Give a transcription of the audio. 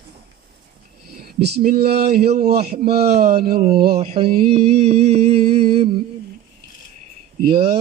بسم الله الرحمن الرحيم. يا.